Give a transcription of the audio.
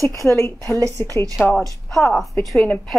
Particularly politically charged path between